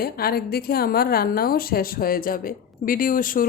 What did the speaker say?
আরেকদিকে আমার রান্নাও শেষ হয়ে যাবে। ভিডিও শুরু।